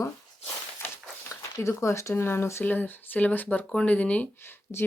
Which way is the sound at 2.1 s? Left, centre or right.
Left.